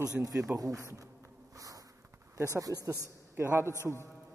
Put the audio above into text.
Sind wir berufen. Deshalb ist es geradezu